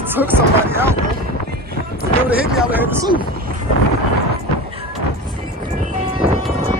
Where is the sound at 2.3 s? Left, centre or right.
Centre.